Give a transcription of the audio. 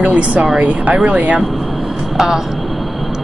Really sorry. I really am.